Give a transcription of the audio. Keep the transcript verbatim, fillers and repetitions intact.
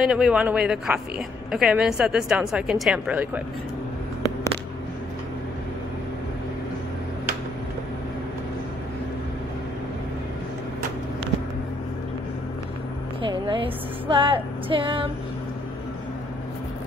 We want to weigh the coffee. Okay, I'm gonna set this down so I can tamp really quick. Okay, nice flat tamp.